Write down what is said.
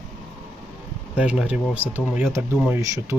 Теж нагрівався, тому я так думаю, що тут.